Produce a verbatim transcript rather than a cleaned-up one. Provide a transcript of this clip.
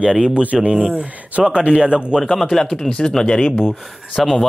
Tunajaribu, sio nini. So wakati ilianza kukua ni kama kila kitu ni sisi tunajaribu, some of.